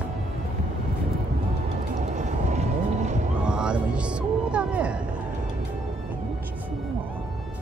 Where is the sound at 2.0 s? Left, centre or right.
Right.